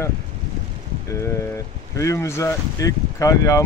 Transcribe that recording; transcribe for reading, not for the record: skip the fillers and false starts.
Köyümüze ilk kar yağmur.